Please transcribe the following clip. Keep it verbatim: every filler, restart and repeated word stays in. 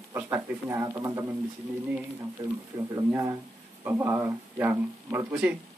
Perspektifnya teman-teman di sini ini yang film film-filmnya bahwa yang menurutku sih.